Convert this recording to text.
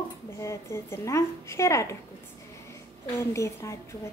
በትህትና share አድርጉት። እንዴት ናችሁ?